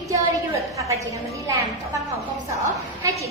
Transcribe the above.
Chơi, đi du lịch hoặc là chị nào mình đi làm ở văn phòng công sở hay chị.